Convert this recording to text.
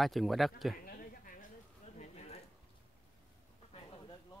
Quá chừng quá đất chưa.